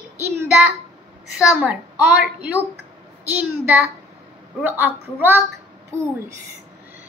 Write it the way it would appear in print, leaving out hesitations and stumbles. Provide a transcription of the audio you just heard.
In the summer or look in the rock pools.